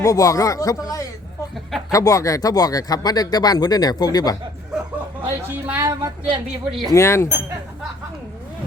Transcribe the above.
บ่บอกเนาะเขาบอกไงถ้าบอกไงขับมาจากบ้านผมได้เนี่ยพวกนี้ป่ะ ไปขี่มามาแจ้งพี่พอดี เมียน